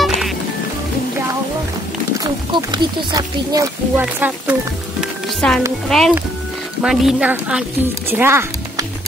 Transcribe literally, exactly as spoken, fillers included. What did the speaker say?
Insya Allah cukup itu sapinya buat satu pesantren Madinah Al-Hijrah.